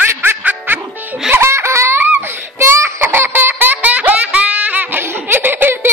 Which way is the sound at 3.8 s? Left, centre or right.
Right.